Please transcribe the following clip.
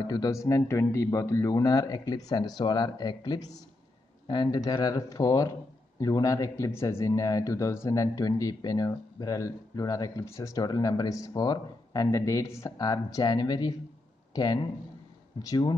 2020, both lunar eclipse and solar eclipse, and there are 4 lunar eclipses in 2020 penumbral lunar eclipses. Total number is 4, and the dates are January 10, June